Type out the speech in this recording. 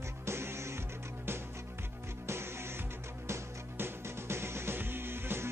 (no speech)